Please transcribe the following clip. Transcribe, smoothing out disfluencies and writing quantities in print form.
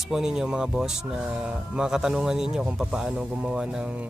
Po ninyo mga boss na mga katanungan ninyo kung paano gumawa ng